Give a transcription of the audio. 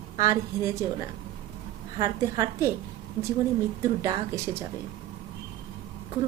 আর হেরে যেও না। হারতে হারতে জীবনে মৃত্যুর ডাক এসে যাবে। কোনো।